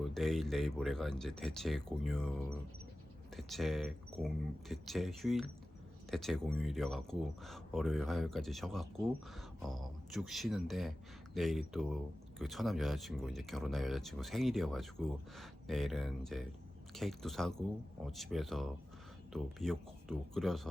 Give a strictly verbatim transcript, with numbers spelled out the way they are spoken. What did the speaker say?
내일 내일 모레가 이제 대체 공휴 대체 공 대체 휴일 대체 공휴일이어갖고 월요일 화요일까지 쉬어갖고 어, 쭉 쉬는데 내일이 또 그 처남 여자친구 이제 결혼할 여자친구 생일이어가지고 내일은 이제 케이크도 사고 어, 집에서 또 미역국도 끓여서.